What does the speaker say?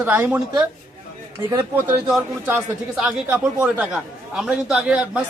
রাহিমণিতে এখানে প্রতারিত হওয়ার কোনো চান্স নেই, ঠিক আছে? আগে কাপড় পরে টাকা। আমরা কিন্তু আগে অ্যাডভান্স।